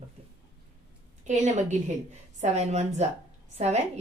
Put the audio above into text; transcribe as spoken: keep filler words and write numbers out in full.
ಏಳನೇ ಮಗ್ಗಿಲ್ ಹೇಳಿ. Seven one za seven.